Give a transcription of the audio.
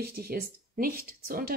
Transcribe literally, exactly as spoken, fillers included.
Wichtig ist, nicht zu